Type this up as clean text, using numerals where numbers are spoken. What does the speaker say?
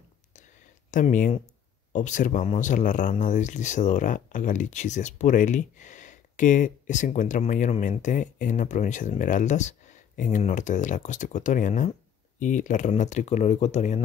También observamos a la rana deslizadora Agalichis spurelli, que se encuentra mayormente en la provincia de Esmeraldas, en el norte de la costa ecuatoriana, y la rana tricolor ecuatoriana.